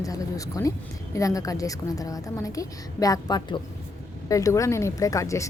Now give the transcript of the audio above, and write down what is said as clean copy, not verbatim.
చూసుకొని విధంగా కట్ చేసుకున్న తర్వాత మనకి బ్యాక్ పార్ట్లో బెల్ట్ కూడా నేను ఇప్పుడే కట్ చేసి.